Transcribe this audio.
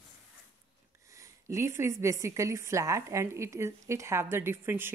Leaf is basically flat and it have the different